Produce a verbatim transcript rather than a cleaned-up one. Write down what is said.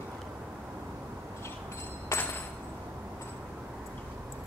(no speech)